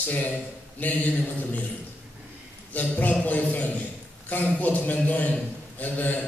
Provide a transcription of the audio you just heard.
Se ne jemi më të mirët. Dhe prapë po i themi, kanë kohë të mendojnë edhe.